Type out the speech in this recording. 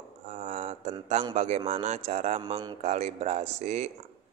Tentang bagaimana cara mengkalibrasi.